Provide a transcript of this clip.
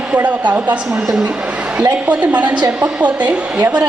కూడా ఒక అవకాశం ఉంటుంది. లేకపోతే మనం చెప్పకపోతే ఎవరు.